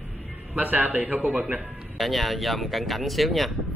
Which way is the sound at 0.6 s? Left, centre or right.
Right.